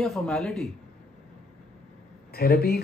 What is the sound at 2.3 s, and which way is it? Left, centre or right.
Speech, left.